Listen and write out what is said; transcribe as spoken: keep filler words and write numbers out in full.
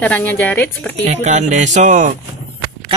Caranya jarit seperti itu. Ikan deso.